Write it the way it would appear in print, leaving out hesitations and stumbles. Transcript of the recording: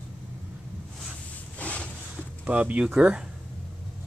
Bob Uecker.